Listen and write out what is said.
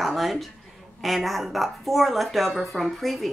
Challenge, and I have about 4 left over from previous.